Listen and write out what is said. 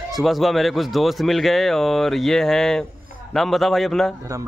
सुबह सुबह मेरे कुछ दोस्त मिल गए और ये हैं, नाम बता भाई अपना।